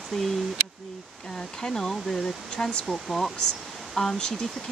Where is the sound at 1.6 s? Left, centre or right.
Centre.